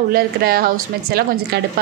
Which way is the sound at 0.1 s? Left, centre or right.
Right.